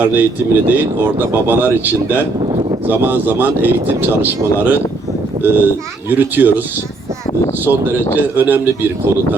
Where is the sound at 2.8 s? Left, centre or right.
Right.